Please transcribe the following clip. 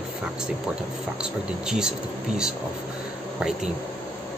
Facts, the important facts, or the gist of the piece of writing.